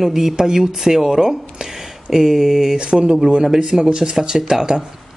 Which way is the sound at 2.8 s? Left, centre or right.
Right.